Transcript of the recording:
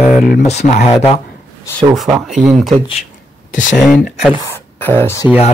المصنع هذا سوف ينتج 90,000 سيارة.